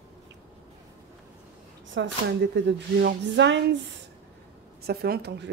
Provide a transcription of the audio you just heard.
Ça, c'est un DP de Dreamer Designs. Ça fait longtemps que je